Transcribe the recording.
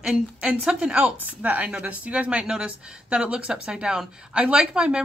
And something else that I noticed, you guys might notice that it looks upside down. I like my